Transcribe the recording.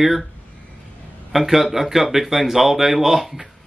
Here, I cut big things all day long.